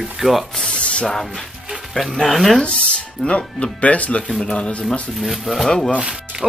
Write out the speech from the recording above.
We've got some bananas. Not the best looking bananas, I must admit, but oh well.